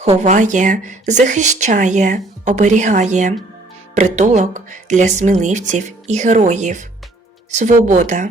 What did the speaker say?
Ховає, захищає, оберігає. Притулок для сміливців і героїв. Свобода.